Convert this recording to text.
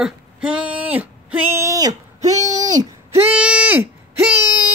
He.